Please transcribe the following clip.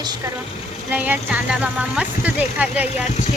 કરવા. અને અહીંયા ચાંદા મામા મસ્ત દેખાઈ રહ્યા છે.